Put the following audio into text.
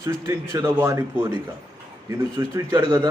సృష్టించిన వాని పోలిక. నిన్ను సృష్టించాడు కదా.